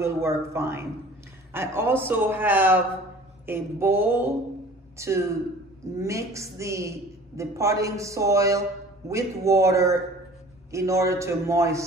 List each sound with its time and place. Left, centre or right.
0.0 s a woman's voice: centre